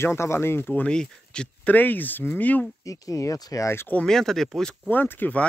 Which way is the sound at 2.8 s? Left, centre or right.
Left.